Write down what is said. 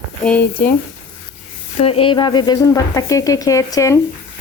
এই যে, তো এইভাবে বেগুন ভর্তা কে কে খেয়েছেন?